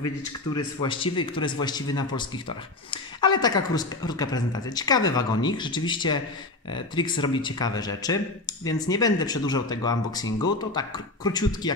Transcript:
Wiedzieć, który jest właściwy i który jest właściwy na polskich torach. Ale taka krótka prezentacja. Ciekawy wagonik, rzeczywiście Trix robi ciekawe rzeczy, więc nie będę przedłużał tego unboxingu. To tak króciutki.